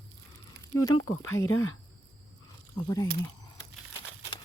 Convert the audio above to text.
อยู่นำกอไผ่เด้อ เอาบ่ได้นี่